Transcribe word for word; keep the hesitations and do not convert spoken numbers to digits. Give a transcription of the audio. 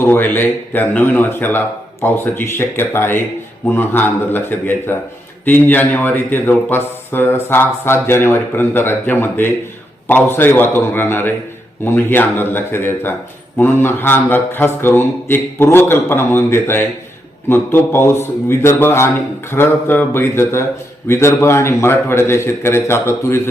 सुरू व्हायला त्या नवीन वर्षाला पावसाची शक्यता आहे, म्हणून हा अंदाज लक्षात घ्यायचा. तीन जानेवारी ते जवळपास सहा सात जानेवारीपर्यंत राज्यामध्ये पावसाळी वातावरण राहणार आहे, म्हणून ही अंदाज लक्षात घ्यायचा. म्हणून हा अंदाज खास करून एक पूर्वकल्पना म्हणून देत आहे. मग तो पाऊस विदर्भ आणि खरं तर बघितलं तर विदर्भ आणि मराठवाड्याच्या शेतकऱ्याच्या आता तुरीचं.